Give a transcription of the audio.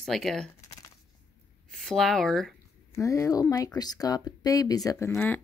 It's like a flower. Little microscopic babies up in that.